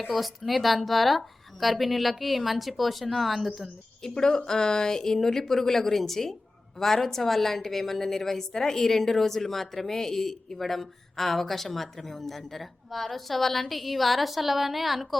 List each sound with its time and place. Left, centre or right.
0.1 s a woman's voice: centre
4.1 s a woman's voice: left; by 15.2 s centre